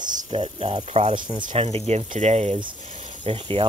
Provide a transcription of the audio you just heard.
That Protestants tend to give today is their theology.